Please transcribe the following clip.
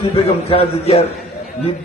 বেগম খালেদা জিয়ার।